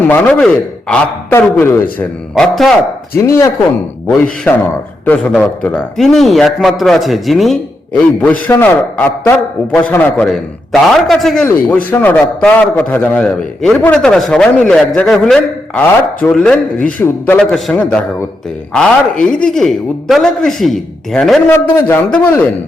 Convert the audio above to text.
মানবের আত্মা রূপে রয়েছেন, অর্থাৎ যিনি এখন বৈশ্বানর। তো সদাভক্তরা, তিনি একমাত্র আছে যিনি এই বৈশ্বানর আত্মার উপাসনা করেন। তার কাছে গেলে বৈশ্বানর আত্মার কথা জানা যাবে। এরপরে তারা সবাই মিলে এক জায়গায় হলেন আর চললেন ঋষি উদ্দালকের সঙ্গে দেখা করতে। আর এইদিকে উদ্দালক ঋষি ধ্যানের মাধ্যমে জানতে পারলেন।